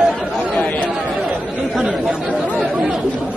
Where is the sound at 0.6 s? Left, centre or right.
Left.